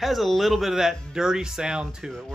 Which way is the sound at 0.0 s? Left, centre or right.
Centre.